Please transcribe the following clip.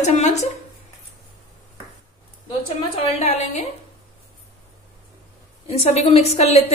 2 चम्मच ऑयल डालेंगे। इन सभी को मिक्स कर लेते हैं।